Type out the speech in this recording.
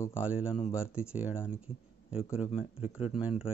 ఖాళీలను భర్తీ చేయడానికి రిక్రూట్మెంట్ డ్రైవ్.